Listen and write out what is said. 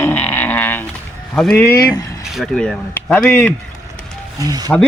হাবিব। এবার ঠিক হয়ে যাবে মনে হয়। হাবিব, হাবিব।